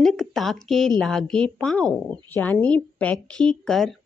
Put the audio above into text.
ताके लागे पाँव, यानी पैखी कर।